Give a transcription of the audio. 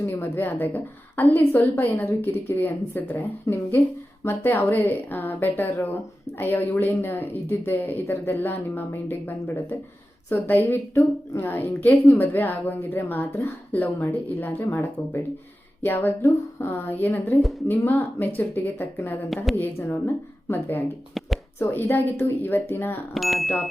ನೀವು ಮದುವೆ ಆದಾಗ ಅಲ್ಲಿ ಸ್ವಲ್ಪ ಏನಾದರೂ ಕಿರಿಕಿರಿ ಅನಿಸಿದ್ರೆ ನಿಮಗೆ ಮತ್ತೆ ಅವರೇ ಬೆಟರು, ಅಯ್ಯೋ ಇವಳೇನು ಇದ್ದಿದ್ದೆ, ಈ ಥರದ್ದೆಲ್ಲ ನಿಮ್ಮ ಮೈಂಡಿಗೆ ಬಂದ್ಬಿಡುತ್ತೆ. ಸೊ ದಯವಿಟ್ಟು ಇನ್ ಕೇಸ್ ನೀವು ಮದುವೆ ಆಗೋಂಗಿದ್ರೆ ಮಾತ್ರ ಲವ್ ಮಾಡಿ, ಇಲ್ಲಾಂದರೆ ಮಾಡೋಕ್ಕೆ ಹೋಗಬೇಡಿ. ಯಾವಾಗಲೂ ಏನಂದರೆ ನಿಮ್ಮ ಮೆಚುರಿಟಿಗೆ ತಕ್ಕನಾದಂತಹ ಏಜ್ನವ್ರನ್ನ ಮದುವೆ ಆಗಿ. ಸೊ ಇದಾಗಿತ್ತು ಇವತ್ತಿನ ಟಾಪಿಕ್.